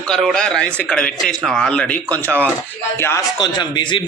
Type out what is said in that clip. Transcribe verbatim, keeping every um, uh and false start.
Cooker కూడా rice ఇక్కడ పెట్టేసినాం already. కొంచెం గ్యాస్ కొంచెం బిజీ.